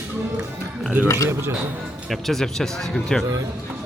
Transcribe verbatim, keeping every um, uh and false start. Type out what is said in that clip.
Hadi bakalım. Şey yapacağız. Yapacağız yapacağız. Sıkıntı yok.